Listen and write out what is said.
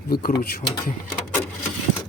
Викручувати.